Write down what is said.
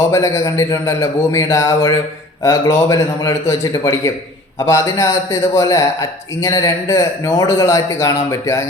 ഗ്ലോബലൊക്കെ കണ്ടിട്ടുണ്ടല്ലോ, ഭൂമിയുടെ ആ ഒരു ഗ്ലോബൽ നമ്മളെടുത്ത് വെച്ചിട്ട് പഠിക്കും. അപ്പോൾ അതിനകത്ത് ഇതുപോലെ ഇങ്ങനെ രണ്ട് നോഡുകളായിട്ട് കാണാൻ പറ്റും.